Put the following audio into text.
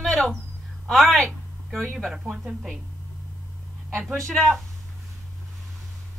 Middle. All right, girl, you better point them feet. And push it out.